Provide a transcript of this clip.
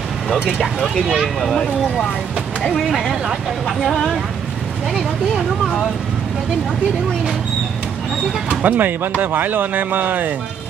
Nửa ký chặt nửa ký nguyên mà. Để nguyên nè, lỗi cho bạn nhớ. Để này nửa ký rồi đúng không? Rồi thêm nửa ký để nguyên đi. Nửa ký cắt. Bánh mì bên tay phải luôn anh em ơi.